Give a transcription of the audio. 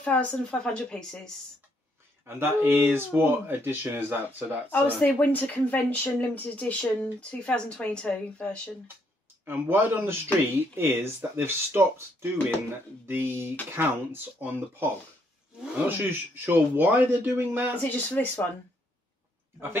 1,500 pieces. And that is, what edition is that? So that's... Oh, it's the Winter Convention Limited Edition 2022 version. And word on the street is that they've stopped doing the counts on the POG. I'm not sure why they're doing that. Is it just for this one? I think.